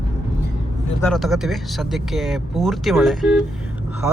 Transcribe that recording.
ನಿರ್ಧಾರ ತಗೋತೀವಿ. ಸದ್ಯಕ್ಕೆ ಪೂರ್ತಿ ಮಳೆ.